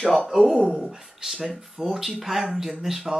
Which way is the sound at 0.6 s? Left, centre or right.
Right.